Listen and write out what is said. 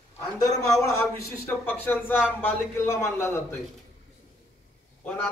आंदर मावळ हा विशिष्ट पक्षांचा बालेकिल्ला मानला जातोय, पण.